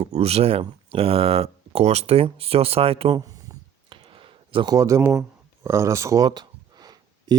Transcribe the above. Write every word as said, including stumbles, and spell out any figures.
Вже е, кошти з цього сайту. Заходимо, расход.